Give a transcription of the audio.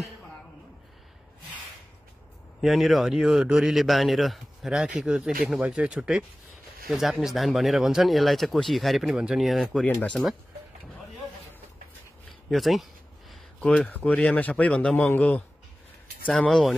यहाँनिर हरियो डोरीले बाँधेर राखेको चाहिँ देख्नुभएको छ छुट्टै। यो जापानिज धान भनेर भन्छन्, यसलाई चाहिँ कोसी हिखारी पनि भन्छन् यहाँ कोरियन भाषामा। यो चाहिँ कोरियामा सबैभन्दा महँगो चामल।